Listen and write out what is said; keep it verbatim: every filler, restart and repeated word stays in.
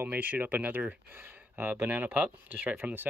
May shoot up another uh, banana pup just right from the center.